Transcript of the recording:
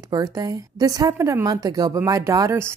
Birthday. This happened a month ago, but my daughter